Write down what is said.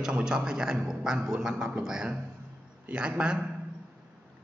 ចុងបញ្ចប់ហើយអាចបាន9បាន10 level ហើយអាចបាន។